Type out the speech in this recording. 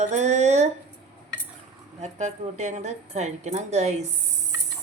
അത് ഇതൊക്കെ കൂട്ടി അങ്ങോട്ട് കഴിക്കണം ഗൈസ്.